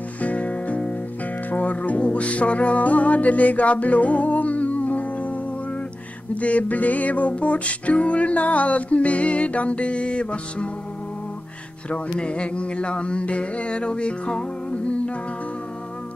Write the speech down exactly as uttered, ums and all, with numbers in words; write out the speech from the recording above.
Två rosor, adeliga blommor, de blev och bortstulna allt medan de var små. Från England är och vi komna.